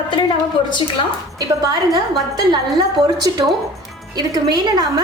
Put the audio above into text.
வத்தலை நாம பொரிச்சுக்கலாம். இப்போ பாருங்க, வத்தல் நல்லா பொரிச்சிட்டோம். இதுக்கு மேலே நாம